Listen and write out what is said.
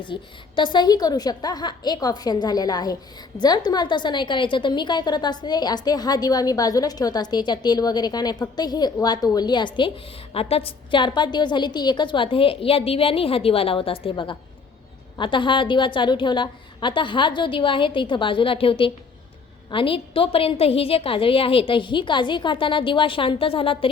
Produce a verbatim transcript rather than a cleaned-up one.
तसंही करू शकता. हा एक ऑप्शन झालेला आहे. जर तुम्हाला तसं नाही करायचं तर मी काय करत असते असते हा दिवा मी बाजूलाच ठेवत असते, याच्यात तेल वगैरे काय नाही, फक्त ही वात ओली असते. आता चार पाच दिवस झाली ती एकच वात आहे, या दिव्याने हा दिवा लावत असते. बघा आता हा दिवा चालू ठेवला. आता हा जो दिवा आहे ते इथं बाजूला ठेवते आणि तोपर्यंत ही जे काजळी आहे तर ही काजळी काढताना दिवा शांत झाला तरी.